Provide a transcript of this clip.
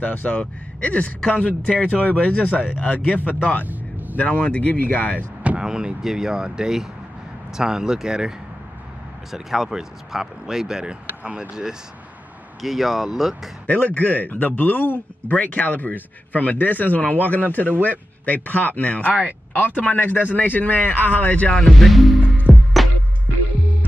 Stuff. So it just comes with the territory, but it's just a gift for thought that I wanted to give you guys. I want to give y'all a daytime look at her. So the calipers is popping way better. I'm gonna just give y'all a look. They look good. The blue brake calipers from a distance when I'm walking up to the whip, they pop now. All right, off to my next destination, man. I'll holler at y'all in a bit.